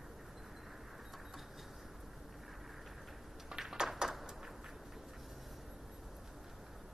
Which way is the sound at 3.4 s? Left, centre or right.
Centre.